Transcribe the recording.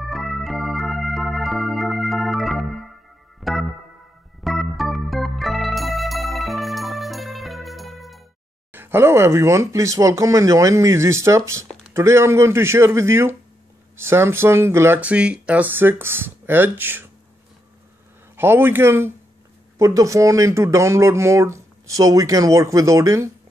Hello everyone, please welcome and join me Easysteps. Today I'm going to share with you Samsung Galaxy S6 Edge, how we can put the phone into download mode so we can work with Odin.